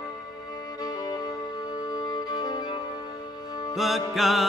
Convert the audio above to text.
The